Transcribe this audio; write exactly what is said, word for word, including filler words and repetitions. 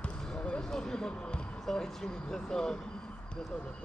Ça va être fini deux cents. deux cents.